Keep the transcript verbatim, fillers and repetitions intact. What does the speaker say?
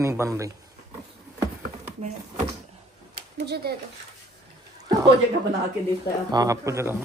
नहीं बन रही। मैं मुझे दे दो। वो जगह बना के देता है। हाँ, आपको जगह।